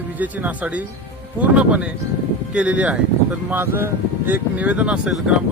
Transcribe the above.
विजेची नासाडी पूर्णपणे केलेली आहे. तर माझं एक निवेदन असेल ग्राम.